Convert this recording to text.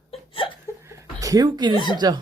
개웃기네, 진짜.